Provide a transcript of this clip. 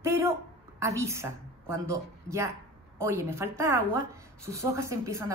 Pero avisa cuando ya, oye, me falta agua, sus hojas se empiezan a